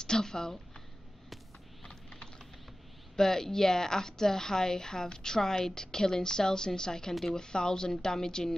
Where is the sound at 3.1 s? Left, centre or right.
Centre.